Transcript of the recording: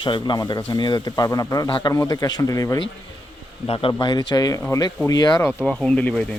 শাড়িগুলো আমাদের কাছে নিয়ে যেতে পারবেন আপনারা। ঢাকার মধ্যে cash on delivery, ঢাকার বাইরে চাই হলে কুরিয়ার অথবা হোম ডেলিভারি।